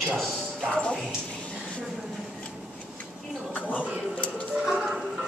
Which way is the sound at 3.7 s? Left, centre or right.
Left.